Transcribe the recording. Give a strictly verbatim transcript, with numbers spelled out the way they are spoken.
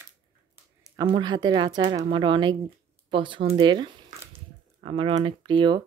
আম্মুর হাতের আচার আমার অনেক পছন্দের, আমার অনেক প্রিয়।